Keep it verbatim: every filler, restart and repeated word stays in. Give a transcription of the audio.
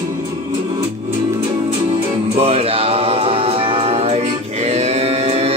But I can't.